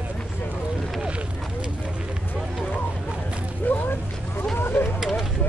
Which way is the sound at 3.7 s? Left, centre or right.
Left.